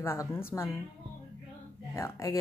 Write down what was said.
Verdens, men ja, jeg.